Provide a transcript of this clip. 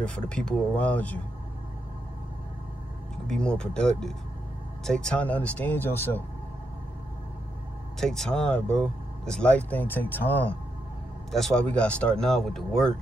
For the people around you. You can be more productive. Take time to understand yourself. Take time, bro. This life thing take time. That's why we got to start now with the work.